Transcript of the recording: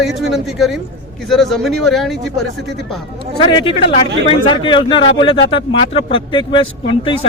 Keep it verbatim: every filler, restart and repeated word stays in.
हीच विनंती करीन की जरा जमिनीवर या आणि जी परिस्थिती ती पहा. सर, एकीकडे लाडकी बहीण सारख्या योजना राबवल्या जातात, मात्र प्रत्येक वेळेस कोणतंही.